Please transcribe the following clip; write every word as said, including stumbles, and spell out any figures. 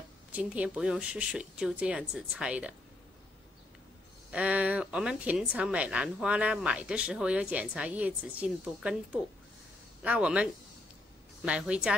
今天不用湿水，就这样子拆的。嗯，我们平常买兰花呢，买的时候要检查叶子、茎部、根部。那我们买回家。